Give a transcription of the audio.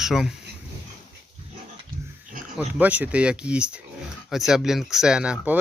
Що? От бачите, як їсть оця, блін, ксена.